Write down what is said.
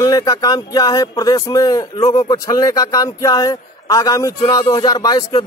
छलने का काम किया है, प्रदेश में लोगों को छलने का काम किया है। आगामी चुनाव 2022 के।